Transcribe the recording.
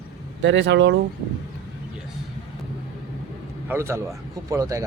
तर रेस हळूहळू. येस, हळू चालवा, खूप पळवताय.